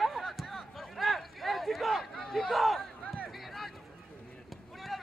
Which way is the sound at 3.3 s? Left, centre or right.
Centre.